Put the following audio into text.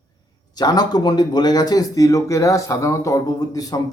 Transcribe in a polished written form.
চাণক্য পণ্ডিত বলে গেছেন, স্ত্রীলোকেরা সাধারণত অল্প বুদ্ধি।